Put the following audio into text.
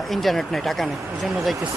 Internet নাই, টাকা নেই, এই জন্য যাইতেছি।